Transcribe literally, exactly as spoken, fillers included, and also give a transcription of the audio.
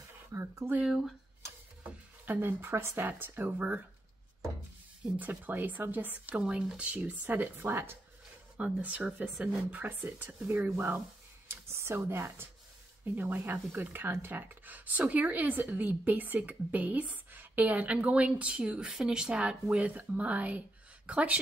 Our glue, and then press that over into place. I'm just going to set it flat on the surface and then press it very well so that I know I have a good contact. So here is the basic base, and I'm going to finish that with my collection.